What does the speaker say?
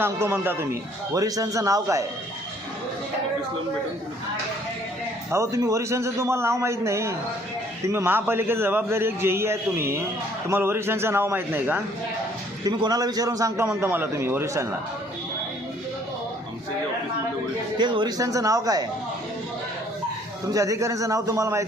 सांगतो म्हणता तुम्ही. वरिष्ठांचं नाव काय? ऑफिसला येऊन भेटून तुम्ही. अहो, तुम्ही वरिष्ठांचं तुम्हाला नाव माहीत नाही. तुम्ही महापालिकेची जबाबदारी एक जेई आहे तुम्ही. तुम्हाला वरिष्ठांचं नाव माहीत नाही का? तुम्ही कोणाला विचारून सांगता म्हणता मला तुम्ही वरिष्ठांना? आमचे जे ऑफिसमध्ये वरिष्ठ. तेच वरिष्ठांचं नाव काय? तुमच्या अधिकाऱ्यांचं नाव तुम्हाला माहीत?